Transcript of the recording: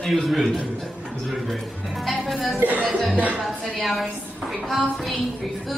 It was really cute. It was really great. And for those of you that don't know about study hours, free coffee, free food.